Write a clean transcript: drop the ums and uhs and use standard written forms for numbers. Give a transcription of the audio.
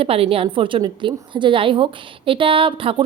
পারিনি আনফর্চুনেটলি। যে যাই হোক, এটা ঠাকুর।